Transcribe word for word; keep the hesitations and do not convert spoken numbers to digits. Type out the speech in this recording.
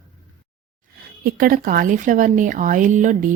ఇక్కడ కాలీఫ్లవర్ని ఆయిల్లో డీప్.